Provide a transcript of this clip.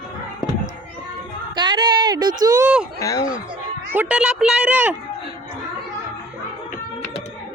काय रे डुचू, कुठं लपलाय रे?